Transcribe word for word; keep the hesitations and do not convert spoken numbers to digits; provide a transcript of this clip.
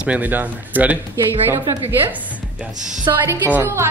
It's mainly done. You ready? Yeah, you ready to open up your gifts? Yes. So I didn't get you a lot.